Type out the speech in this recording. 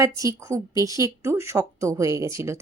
পাচ্ছি খুব বেশি একটু শক্ত হয়ে গেছিলো।